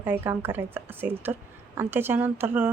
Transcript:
काही काम करायचं असेल तर. आणि त्याच्यानंतर.